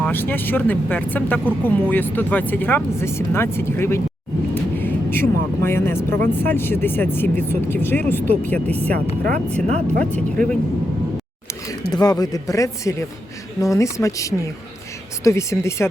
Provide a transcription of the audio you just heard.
Домашня з чорним перцем та куркумою 120 грам за 17 гривень. Чумак майонез провансаль 67% жиру, 150 грам, ціна 20 гривень. Два види брецелів, але вони смачні. 180.